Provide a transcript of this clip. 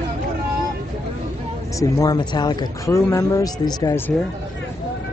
See more Metallica crew members, these guys here.